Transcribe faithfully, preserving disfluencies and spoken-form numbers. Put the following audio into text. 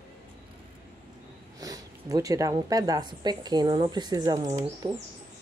Vou tirar um pedaço pequeno, não precisa muito.